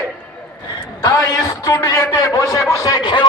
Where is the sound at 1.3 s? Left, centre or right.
Left.